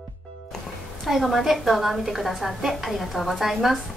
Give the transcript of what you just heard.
最後まで動画を見てくださってありがとうございます。